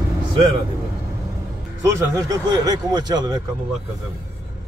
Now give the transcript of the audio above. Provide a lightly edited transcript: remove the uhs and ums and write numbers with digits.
Sve radi, brate. Slušaj, znaš kako je rekao moj ćale, neka mu laka zemlja.